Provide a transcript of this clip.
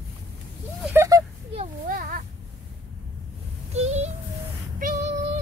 이게 뭐야?